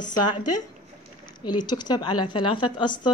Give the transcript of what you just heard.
الصاعدة اللي تكتب على 3 أسطر.